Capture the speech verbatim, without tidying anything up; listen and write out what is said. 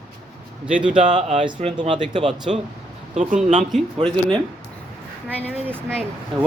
যে দুটা স্টুডেন্ট তোমরা দেখতে পাচ্ছ, তোমার কোন নাম কি? What is your name? My name is Ismail.